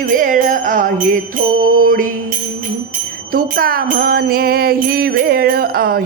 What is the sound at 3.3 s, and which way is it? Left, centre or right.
Jingle bell, right.